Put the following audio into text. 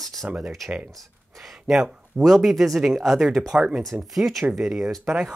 Some of their chains. Now, we'll be visiting other departments in future videos, but I